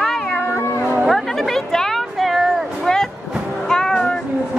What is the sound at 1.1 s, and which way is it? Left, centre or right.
Chatter, centre.